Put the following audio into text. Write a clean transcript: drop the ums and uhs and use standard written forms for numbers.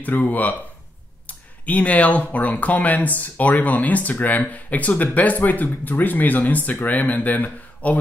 Through email or on comments or even on Instagram. Actually, the best way to reach me is on Instagram, and then over